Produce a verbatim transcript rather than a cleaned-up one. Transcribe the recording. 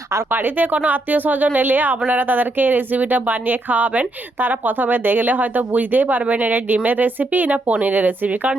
আর বাড়িতে কোনো আত্মীয় স্বজন এলে আপনারা তাদেরকে এই রেসিপিটা বানিয়ে খাওয়াবেন, তারা প্রথমে দেখলে হয়তো বুঝতেই পারবেন এটা ডিমের রেসিপি না পনিরের রেসিপি, কারণ।